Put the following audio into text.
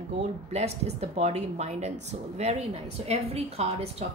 Goal. Blessed is the body, mind and soul. Very nice. So every card is talking.